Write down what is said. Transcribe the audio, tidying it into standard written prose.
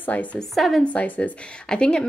Slices, 7 slices. I think it